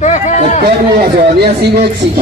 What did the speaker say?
El pueblo, la ciudadanía sigue exigiendo.